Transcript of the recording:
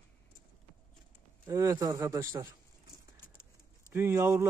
Evet arkadaşlar. Dün yavrular.